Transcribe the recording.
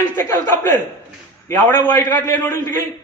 స్టిక్కర్లు తప్పలేదు. ఎవడో వైట్ కార్డు లేనివాడు ఇంటికి.